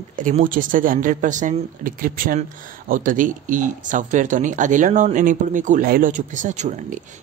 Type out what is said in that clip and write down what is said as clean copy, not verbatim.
Remove చేస్తే 100% decryption అవుతుంది ఈ సాఫ్ట్వేర్తోని. అది ఎలానో నేను ఇప్పుడు మీకు లైవ్లో చూపిస్తా చూడండి.